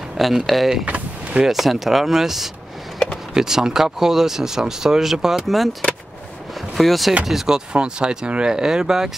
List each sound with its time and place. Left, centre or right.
0.2 s speech: centre
0.8 s vehicle: right
1.4 s speech: centre